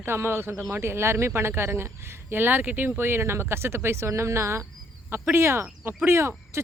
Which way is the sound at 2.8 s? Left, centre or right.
Right.